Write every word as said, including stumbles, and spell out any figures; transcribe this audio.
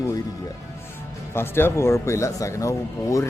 പോയിരിക്കുക. First half കുഴപ്പമില്ല, second half ഒരു.